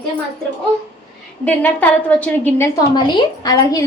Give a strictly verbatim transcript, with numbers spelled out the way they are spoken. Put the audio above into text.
అయితే మాత్రము డిన్నర్ తర్వాత వచ్చిన గిన్నెలు తోమాలి. అలాగే.